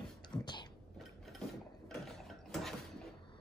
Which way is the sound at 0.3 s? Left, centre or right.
Centre.